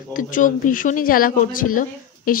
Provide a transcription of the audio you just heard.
তো চোখ ভীষণই জ্বালা করছিল। এই।